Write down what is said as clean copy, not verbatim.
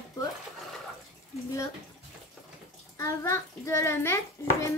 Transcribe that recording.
Pas. Là. Avant de le mettre, je vais